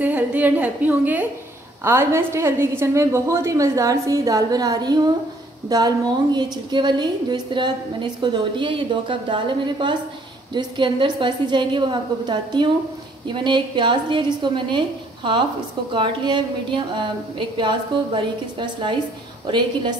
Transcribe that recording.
Healthy and happy होंगे। आज मैं stay healthy kitchen में बहुत ही मज़ेदार सी दाल बना रही हूँ, दाल मूंग, ये छिलके वाली, जो इस तरह मैंने इसको धो लिया है। ये 2 कप दाल है मेरे पास। जो इसके अंदर स्पाइसी जाएंगे वो मैं आपको बताती हूँ। ये मैंने एक प्याज लिया जिसको मैंने हाफ इसको काट लिया है, मीडियम एक प्याज को बारीक इस तरह स्लाइस, और एक ही लहसुन।